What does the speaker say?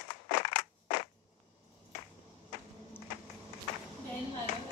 (no speech)